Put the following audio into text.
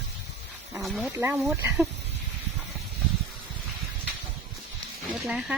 เอามุดแล้ว มุดแล้ว มุดแล้วค่ะ